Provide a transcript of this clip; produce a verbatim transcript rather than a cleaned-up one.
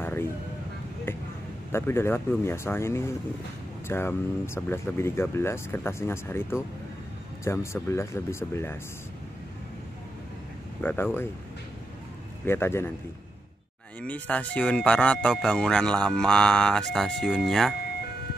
Eh, tapi udah lewat belum ya? Soalnya ini jam sebelas lebih tiga belas, kereta Singasari itu jam sebelas lebih sebelas. Nggak tahu, eh. Lihat aja nanti. Nah, ini stasiun Paron atau bangunan lama stasiunnya.